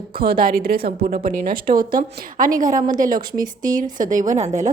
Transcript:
दुःख दारिद्र्य संपूर्णपणे नष्ट होतं आणि घरामध्ये लक्ष्मी स्थिर सदैव नांदायला.